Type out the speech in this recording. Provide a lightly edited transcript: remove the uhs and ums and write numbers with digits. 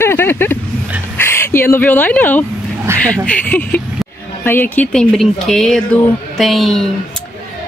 E ele não viu nós, não. Aí aqui tem brinquedo, tem...